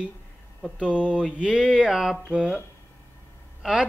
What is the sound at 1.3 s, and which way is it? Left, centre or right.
Speech, centre.